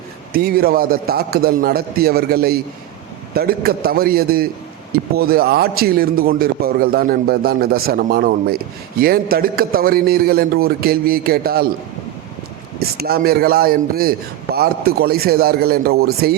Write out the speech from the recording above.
தீவிரவாத தாக்குதல் நடத்தியவர்களை தடுக்க தவறியது இப்போது ஆட்சியில் இருந்து கொண்டிருப்பவர்கள் தான் என்பதுதான் நிதர்சனமான உண்மை. ஏன் தடுக்க தவறினீர்கள் என்று ஒரு கேள்வியை கேட்டால், இஸ்லாமியர்களா என்று பார்த்து கொலை செய்தார்கள் என்ற ஒரு செய்தி.